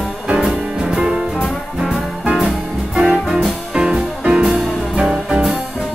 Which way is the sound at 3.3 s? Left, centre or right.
Centre.